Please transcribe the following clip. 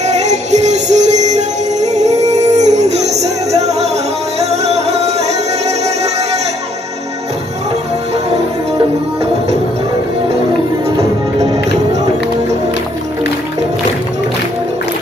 केसरी रंग सजाया है।